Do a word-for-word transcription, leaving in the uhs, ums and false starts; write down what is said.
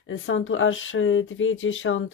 Są tu aż dwie dziesiątki.